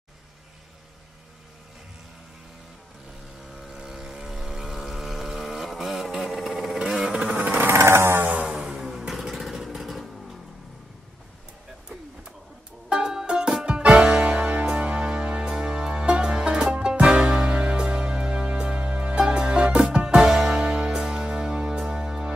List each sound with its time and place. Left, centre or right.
3.5 s vehicle: centre
7.3 s vehicle: right
7.6 s chainsaw: right
8.3 s music: right
8.5 s vehicle: centre
12.9 s music: centre